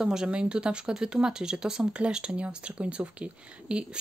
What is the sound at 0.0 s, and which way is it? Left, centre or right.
Speech, centre.